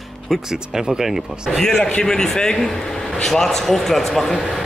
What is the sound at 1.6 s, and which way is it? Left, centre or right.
Speech, centre.